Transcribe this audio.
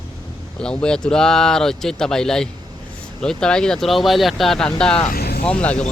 বললাম, উবাইয়া তুরা রইচ্ছা ইতা পাইলাই। রইতা পাই কিতা, তুরা উবাইলে একটা ঠান্ডা কম লাগে।